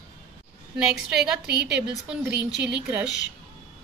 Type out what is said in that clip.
Next रहेगा 3 tablespoon green chilli crush.